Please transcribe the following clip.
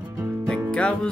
Think I was.